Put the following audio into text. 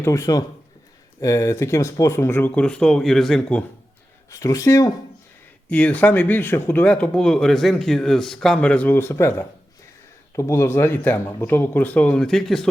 То все таким способом вже використовував і резинку струсів. І саме більше ходове то було резинки з камери з велосипеда. То була взагалі тема, бо то використовували не тільки.